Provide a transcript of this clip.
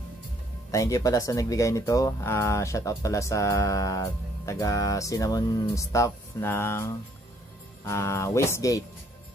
Thank you pala sa nagbigay nito. Shout out pala sa taga Cinnamon staff ng Wastegate.